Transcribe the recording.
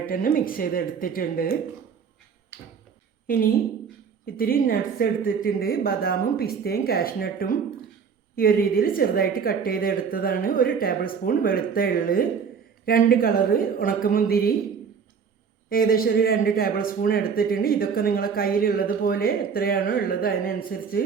തന്നെ മിക്സ് ചെയ്തെടുത്തിട്ടുണ്ട്. ഇനി ഇത്തിരി നട്ട്സ് എടുത്തിട്ടുണ്ട്. ബദാമും പിസ്തയും കാഷ്നട്ടും ഈ ഒരു രീതിയിൽ ചെറുതായിട്ട് കട്ട് ചെയ്തെടുത്തതാണ്. 1 ടേബിൾ സ്പൂൺ വെളുത്ത എള്ള്, 2 കളറ് ഉണക്കമുന്തിരി ഏകദേശം ഒരു 2 ടേബിൾ സ്പൂൺ എടുത്തിട്ടുണ്ട്. ഇതൊക്കെ നിങ്ങളെ കയ്യിലുള്ളത് പോലെ എത്രയാണോ ഉള്ളത് അതിനനുസരിച്ച്.